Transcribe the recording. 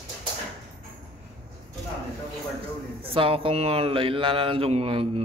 Sao không lấy la dùng?